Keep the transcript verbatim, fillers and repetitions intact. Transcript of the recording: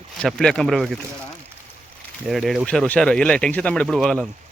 ಚಪ್ಪಲಿ ಹಾಕೊಂಬರ್ಬೇಕಿತ್ತು. ಎರಡು ಎರಡು, ಹುಷಾರು ಹುಷಾರು. ಇಲ್ಲ, ಟೆನ್ಷನ್ ತಗೊಂಬಿಡಿ ಬಿಡು, ಹೋಗಲ್ಲ ಅದು.